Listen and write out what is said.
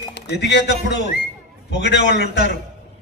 ఎదిగేటప్పుడు పొగిడే వాళ్ళు ఉంటారు.